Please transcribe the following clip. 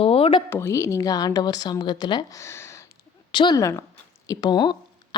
போய் நீங்கள் ஆண்டவர் சமூகத்தில் சொல்லணும். இப்போ.